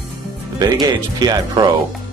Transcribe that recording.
The BayGauge PI Pro